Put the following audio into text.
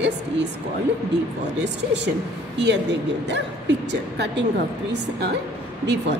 Is called deforestation. Here they give the picture, cutting of trees and deforestation.